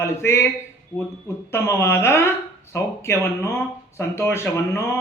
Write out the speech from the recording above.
Policy ಉತ್ತಮವಾದ ಸೌಖ್ಯವನ್ನು, ಸಂತೋಷವನ್ನು.